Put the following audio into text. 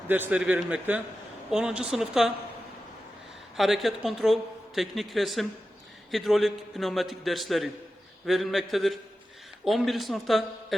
Dersleri verilmekte. 10. sınıfta hareket kontrol, teknik resim, hidrolik, pnömatik dersleri verilmektedir. 11. Sınıfta.